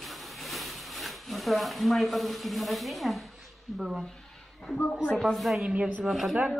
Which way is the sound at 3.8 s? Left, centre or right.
Centre.